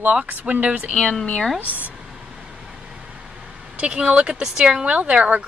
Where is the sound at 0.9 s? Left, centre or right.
Centre.